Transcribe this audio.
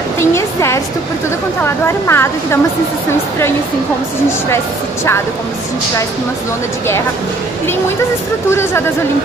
Tem exército por tudo quanto é lado armado, que dá uma sensação estranha, assim, como se a gente estivesse sitiado, como se a gente estivesse numa zona de guerra. E tem muitas estruturas já das Olimpíadas.